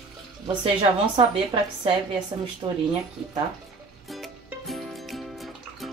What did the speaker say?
Vocês já vão saber para que serve essa misturinha aqui, tá?